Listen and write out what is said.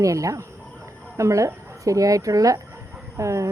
അങ്ങനെയല്ല, നമ്മൾ ശരിയായിട്ടുള്ള.